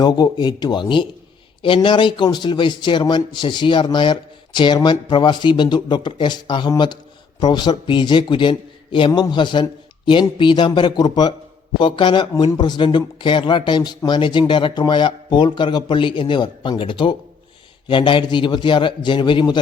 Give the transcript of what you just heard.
Logo ഏറ്റുവാങ്ങി. NRI council vice chairman Sasi R Nair, chairman പ്രവാസി ബന്ധു doctor S Ahmed, professor PJ. Kurian, M M. Hasan, N Peethambara Kurup, FOKANA മുൻ പ്രസിഡന്റും Kerala times managing ഡയറക്ടറുമായ Paul Karukappally എന്നിവർ പങ്കെടുത്തു. 2026 ജനുവരി മുതൽ.